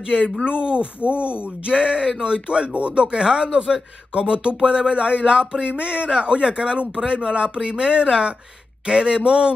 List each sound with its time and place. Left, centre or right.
0.5 s speech: right
1.7 s speech: right
2.7 s speech: right
3.1 s speech: right